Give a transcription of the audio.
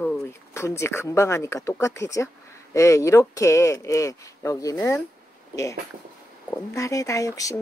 분지 금방 하니까 똑같아죠? 예, 이렇게, 예, 여기는, 예, 꽃나래 다육식.